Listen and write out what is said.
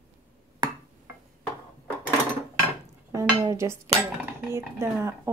And we're just gonna heat the